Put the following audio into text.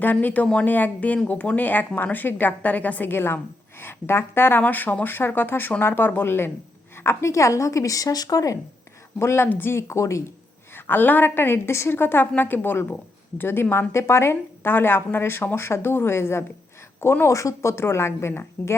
দ্বিধান্বিত মনে একদিন গোপনে এক মানসিক ডাক্তারের কাছে গেলাম। ডাক্তার আমার সমস্যার কথা শোনার পর বললেন, আপনি কি আল্লাহকে বিশ্বাস করেন? বললাম, জি করি। আল্লাহর একটা নির্দেশের কথা আপনাকে বলবো, যদি মানতে পারেন তাহলে আপনার এই সমস্যা দূর হয়ে যাবে, কোনো ওষুধপত্র লাগবে না।